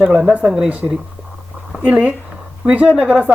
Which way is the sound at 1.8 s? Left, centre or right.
Right.